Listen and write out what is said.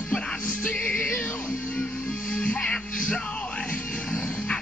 But I still have joy. I